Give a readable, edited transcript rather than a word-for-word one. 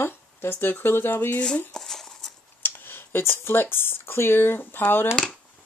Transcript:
That's the acrylic I'll be using. It's Flex Clear Powder.